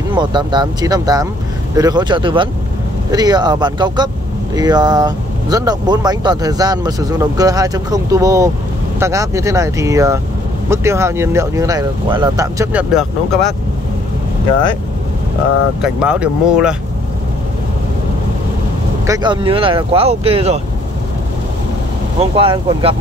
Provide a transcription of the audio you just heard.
188 958 để được hỗ trợ tư vấn. Thế thì ở bản cao cấp thì dẫn động 4 bánh toàn thời gian mà sử dụng động cơ 2.0 turbo tăng áp như thế này thì mức tiêu hao nhiên liệu như thế này là gọi là tạm chấp nhận được, đúng không các bác? Đấy, cảnh báo điểm mù này, cách âm như thế này là quá ok rồi. Hôm qua em còn gặp.